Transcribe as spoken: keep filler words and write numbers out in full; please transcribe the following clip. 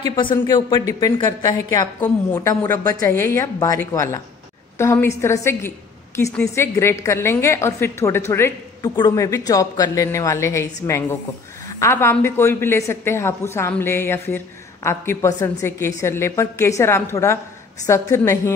आपकी पसंद के ऊपर डिपेंड करता है कि आपको मोटा मुरब्बा चाहिए या बारीक वाला। तो हम इस तरह से किसनी से ग्रेट कर लेंगे और फिर थोड़े थोड़े टुकड़ों में भी चॉप कर लेने वाले हैं इस मैंगो को। आप आम भी कोई भी ले सकते हैं, हापुस आम ले या फिर आपकी पसंद से केसर ले, पर केसर आम थोड़ा सख्त नहीं।